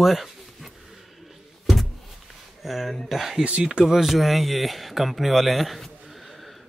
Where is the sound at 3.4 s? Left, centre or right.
Right.